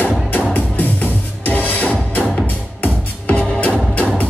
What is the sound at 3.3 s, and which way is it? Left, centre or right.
Music, left.